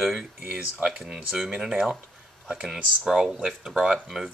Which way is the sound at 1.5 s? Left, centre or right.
Right.